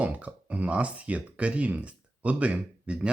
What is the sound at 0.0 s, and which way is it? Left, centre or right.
Speech, right.